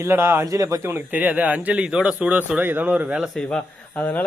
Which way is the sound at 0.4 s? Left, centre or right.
Right.